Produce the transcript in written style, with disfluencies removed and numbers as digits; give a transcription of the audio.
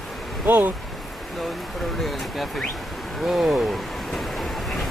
ಓ. ಒಂದು ಪರ ಕ್ಯಾಫೆ. ಓ.